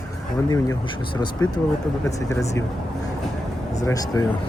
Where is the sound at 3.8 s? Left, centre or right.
Centre.